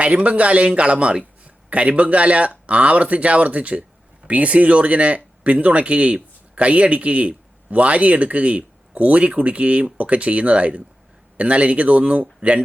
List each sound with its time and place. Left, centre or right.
0.0 s speech: right